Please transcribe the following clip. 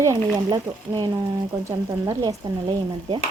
8 గంటలకు. నేను కొంచెం తొందర లేస్తానులే ఈ మధ్య.